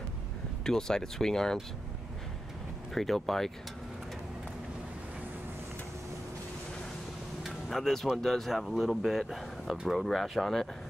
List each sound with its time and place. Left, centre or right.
0.7 s speech: centre
2.9 s speech: centre
7.4 s a sound: centre
8.2 s speech: centre